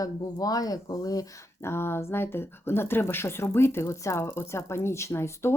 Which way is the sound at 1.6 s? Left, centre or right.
Left.